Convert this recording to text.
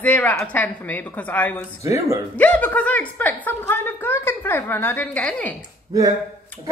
0 out of 10 for me because I was... 0? Yeah, because I expect some kind of gherkin flavour and I didn't get any. Yeah.